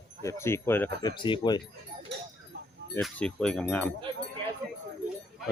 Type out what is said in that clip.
FC ควายนะครับ FC ควาย FC ควายงามๆ